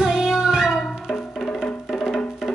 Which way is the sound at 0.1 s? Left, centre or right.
Centre.